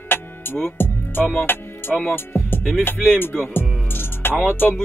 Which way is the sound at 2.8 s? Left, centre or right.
Left.